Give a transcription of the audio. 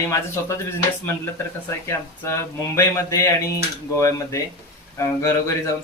आणि माझं स्वतःच बिझनेस म्हटलं तर कसं आहे की आमचं मुंबईमध्ये आणि गोव्यामध्ये घरोघरी जाऊन.